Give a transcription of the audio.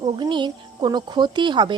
অগ্নির কোনো ক্ষতি হবে।